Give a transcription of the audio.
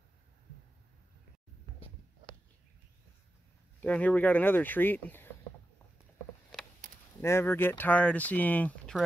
Down here we got another treat. Never get tired of seeing